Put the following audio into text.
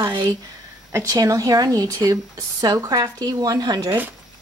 By a channel here on YouTube, SoCrafty 100.